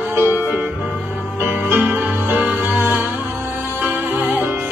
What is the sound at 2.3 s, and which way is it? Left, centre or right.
Music, centre.